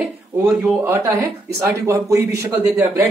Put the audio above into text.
और जो आटा है, इस आटे को हम कोई भी शक्ल देते हैं, ब्रेड।